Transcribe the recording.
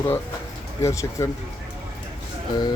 Bura gerçekten.